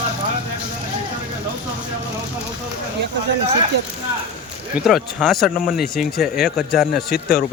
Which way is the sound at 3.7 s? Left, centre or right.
Right.